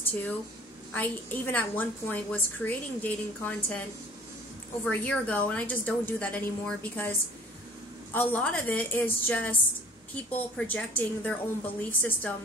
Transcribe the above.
Too. I even at one point was creating dating content over a year ago, and I just don't do that anymore because a lot of it is just people projecting their own belief system.